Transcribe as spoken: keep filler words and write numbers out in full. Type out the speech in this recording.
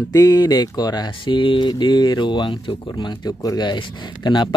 Nanti dekorasi di ruang cukur Mang Cukur guys. Kenapa?